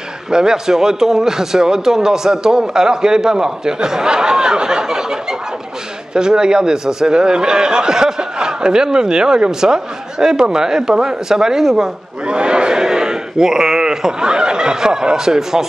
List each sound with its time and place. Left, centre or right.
0.3 s a man's voice: centre
12.3 s a man's voice: right